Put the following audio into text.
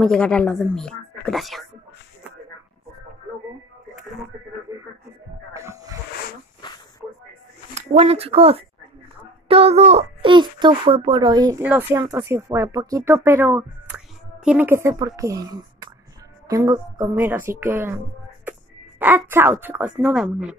Llegar a los 2000. Gracias. Bueno, chicos, todo esto fue por hoy. Lo siento si fue poquito, pero tiene que ser porque tengo que comer, así que... Chao, chicos, nos vemos.